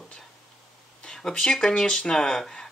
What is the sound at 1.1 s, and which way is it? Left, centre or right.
Speech, centre.